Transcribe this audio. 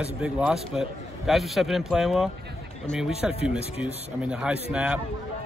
It's a big loss, but guys are stepping in playing well. I mean, we just had a few miscues. I mean, the high snap.